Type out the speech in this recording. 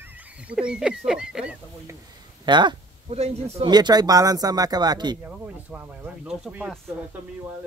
Put the engine so, right? Yeah? Put the engine so. Me try balance and back backy. Yeah, we're going this one way. We're just so fast.